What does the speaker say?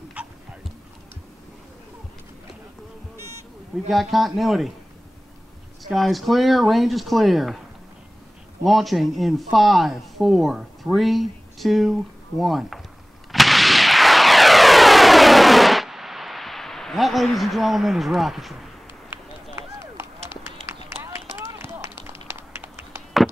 We've got continuity. Sky is clear, range is clear. Launching in 5, 4, 3, 2, 1. That, ladies and gentlemen, is rocketry.